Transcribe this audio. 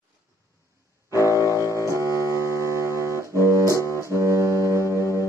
(no speech)